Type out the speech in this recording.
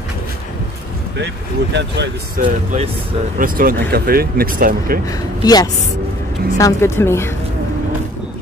Babe, we can try this place, restaurant and cafe next time, okay? Yes. Sounds good to me.